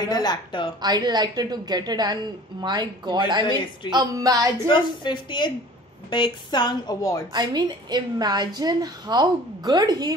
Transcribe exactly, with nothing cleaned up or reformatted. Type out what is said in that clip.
Idol actor. Idol actor to get it, and my God, I Made the mean, history. Imagine It was fiftieth Baeksang Awards. I mean, imagine how good he